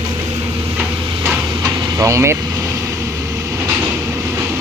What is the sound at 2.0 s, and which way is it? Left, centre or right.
Speech, right.